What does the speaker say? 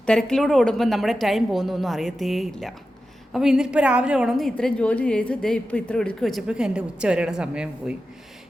തിരക്കിലൂടെ ഓടുമ്പം നമ്മുടെ ടൈം പോകുന്നൊന്നും അറിയത്തേയില്ല. അപ്പോൾ ഇന്നിപ്പോൾ രാവിലെ ഉണർന്ന് ഇത്രയും ജോലി ചെയ്ത് ദേ ഇപ്പോൾ ഇത്ര ഒരുക്കി വെച്ചപ്പോഴേക്കും എന്റെ ഉച്ച വരെയുള്ള സമയം പോയി.